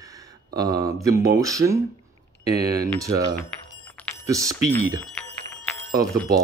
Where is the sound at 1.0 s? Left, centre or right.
Centre.